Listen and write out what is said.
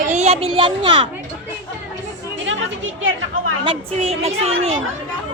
Iya Villania. Tingnan mo si Teacher, nakaway. Nag-swimming.